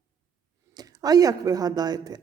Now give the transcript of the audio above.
А як ви гадаєте,